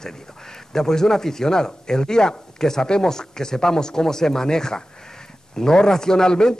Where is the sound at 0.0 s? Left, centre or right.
Centre.